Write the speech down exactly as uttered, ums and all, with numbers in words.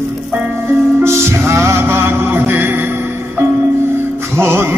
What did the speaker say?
사바고에.